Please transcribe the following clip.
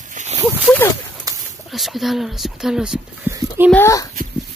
Uy, Rasmidala, rasmidala, rasmidala. Nima?